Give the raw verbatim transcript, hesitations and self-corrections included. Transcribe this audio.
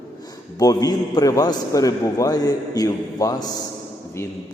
Бо Він при вас перебуває і в вас Він.